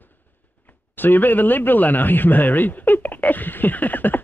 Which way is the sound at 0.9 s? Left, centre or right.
Left.